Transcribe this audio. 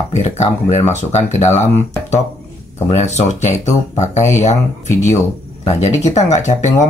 HP rekam, kemudian masukkan ke dalam laptop, kemudian source-nya itu pakai yang video. Nah, jadi kita nggak capek ngomong.